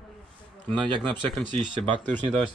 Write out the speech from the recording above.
No jak na przekręciliście bak, to już nie dało się.